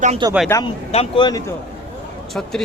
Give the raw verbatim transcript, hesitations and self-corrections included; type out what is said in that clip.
দাম তো ভাই, দাম দাম করে নিত। ছত্রিশ।